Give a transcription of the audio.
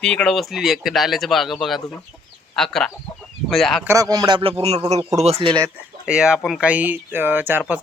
ती इकडं बसलेली आहे. ते डाल्याच्या बागा बघा तुम्ही, 11 म्हणजे 11 कोंबड्या आपल्या पूर्ण टोटल खूड बसलेल्या आहेत. या आपण काही 4-5.